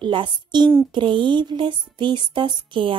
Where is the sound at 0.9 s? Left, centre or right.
Right.